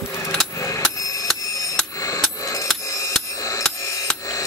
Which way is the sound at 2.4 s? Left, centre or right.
Left.